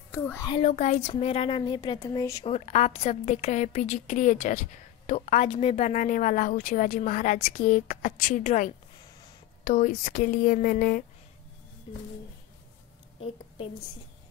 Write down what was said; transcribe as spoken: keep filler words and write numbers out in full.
तो hello guys, मेरा नाम है प्रथमेश और आप सब देख रहे हैं पीजी क्रिएचर। तो आज मैं बनाने वाला हूँ शिवाजी महाराज की एक अच्छी ड्राइंग। तो इसके लिए मैंने एक पेंसिल।